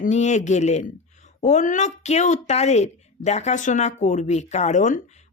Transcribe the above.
নিয়ে গেলেন। অন্য কেউ তাদের দেখাশোনা করবে, কারণ।